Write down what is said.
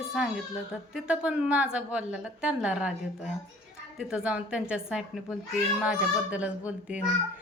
सांगितलं तर तिथं पण माझा बोललेला त्यांना राग येतोय. तिथं जाऊन त्यांच्या साईडने बोलतील, माझ्याबद्दलच बोलतील.